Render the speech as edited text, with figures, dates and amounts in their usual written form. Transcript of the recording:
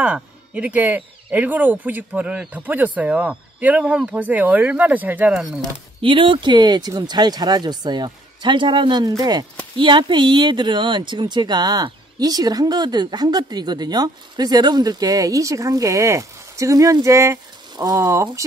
이렇게 엘그로우 부직포를 덮어줬어요. 여러분 한번 보세요. 얼마나 잘 자랐는가. 이렇게 지금 잘 자라줬어요. 잘 자라났는데 이 앞에 이 애들은 지금 제가 이식을 한 것들이거든요. 그래서 여러분들께 이식한 게 지금 현재 혹시